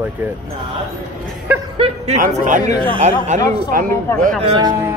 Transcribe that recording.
Like that. I knew what.